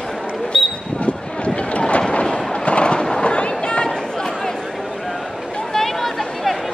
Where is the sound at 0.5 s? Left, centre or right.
Left.